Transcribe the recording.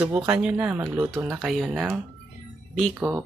Subukan nyo na, magluto na kayo ng biko.